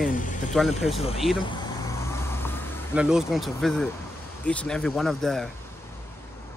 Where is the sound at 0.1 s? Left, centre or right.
Left.